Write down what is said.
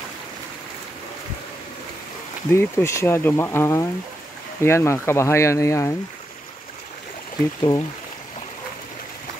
Dito siya dumaan. Ayan, mga kabahayan na yan. Dito.